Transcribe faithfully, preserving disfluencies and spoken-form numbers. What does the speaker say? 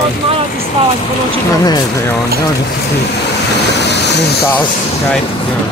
Malo ti spavat po noći. Ma ne znaju oni, oni su ti mentalci, kaj ti.